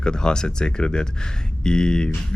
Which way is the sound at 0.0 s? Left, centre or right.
Left.